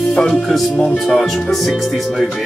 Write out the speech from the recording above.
Focus montage from a 60s movie.